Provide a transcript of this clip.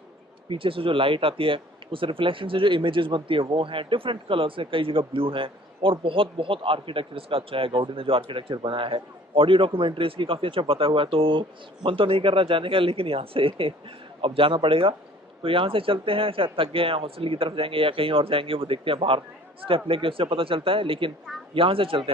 पीछे से जो लाइट आती है उस रिफ्लेक्शन से जो इमेजेस बनती है वो हैं, डिफरेंट कलर्स है, कई जगह ब्लू हैं, और बहुत बहुत आर्किटेक्चर इसका अच्छा है। गौडी ने जो आर्किटेक्चर बनाया है, ऑडियो डॉक्यूमेंट्री इसकी काफ़ी अच्छा बताया हुआ है। तो मन तो नहीं कर रहा जाने का, लेकिन यहाँ से अब जाना पड़ेगा। तो यहाँ से चलते हैं, शायद थक गए हैं, हॉस्टल की तरफ जाएंगे या कहीं और जाएंगे, वो देखते हैं बाहर स्टेप लेके उससे पता चलता है, लेकिन यहाँ से चलते हैं।